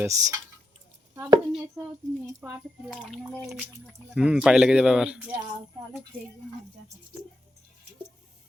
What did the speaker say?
বেশ। সাবধানে এসো তুমি, পাটা খোলা নাহলে। পায়ে লেগে যাবে আবার। যাও তাহলে দেখবে মজা।